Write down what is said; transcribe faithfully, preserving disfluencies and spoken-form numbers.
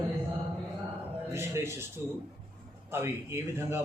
విశ్లేషిస్తూ అవి ఏ విధంగా.